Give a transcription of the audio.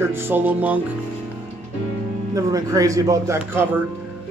Solo Monk. Never been crazy about that cover.